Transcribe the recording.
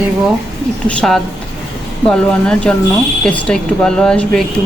দেব একটু স্বাদ ভালো আনার জন্য, টেস্টটা একটু ভালো আসবে। একটু।